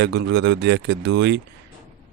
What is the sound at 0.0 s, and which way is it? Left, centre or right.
Speech, right.